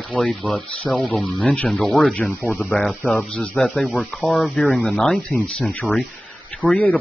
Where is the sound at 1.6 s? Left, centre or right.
Centre.